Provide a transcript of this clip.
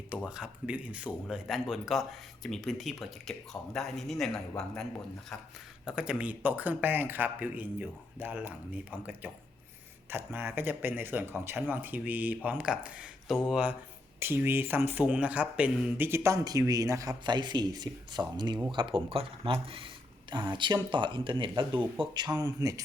ตัวครับ built-in สูงเลย ด้านบนก็จะมีพื้นที่เผื่อจะเก็บของได้นิดๆหน่อยๆวางด้านบนนะครับ แล้วก็จะมีโต๊ะเครื่องแป้งครับ built-in อยู่ด้านหลังนี้พร้อมกระจก ถัดมาก็จะเป็นในส่วนของชั้นวางทีวี พร้อมกับตัวทีวีซัมซุงนะครับ เป็นดิจิตอลทีวีนะครับไซส์ 42 นิ้วครับผมก็สามารถ เชื่อมต่ออินเทอร์เน็ตแล้วดูพวกช่อง Net.